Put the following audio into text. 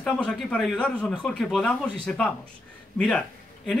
Estamos aquí para ayudaros lo mejor que podamos y sepamos. Mirad, en